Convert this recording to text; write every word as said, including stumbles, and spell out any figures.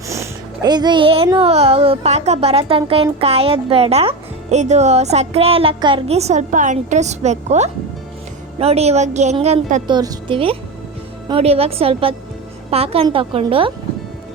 ಇದು ಏನು ಪಾಕ ಬರೋ ತನಕ ಏನು ಕಾಯೋದು ಬೇಡ. ಇದು ಸಕ್ಕರೆ ಎಲ್ಲ ಕರಗಿ ಸ್ವಲ್ಪ ಅಂಟಿಸ್ಬೇಕು. ನೋಡಿ, ಇವಾಗ ಹೆಂಗಂತ ತೋರಿಸ್ತೀವಿ ನೋಡಿ. ಇವಾಗ ಸ್ವಲ್ಪ ಪಾಕನ ತಗೊಂಡು.